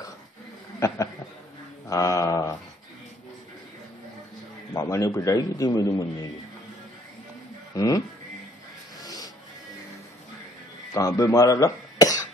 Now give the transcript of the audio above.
हाँ, मामा ने पिटाई की थी मेरी मुन्नी की। कहाँ पे मारा था?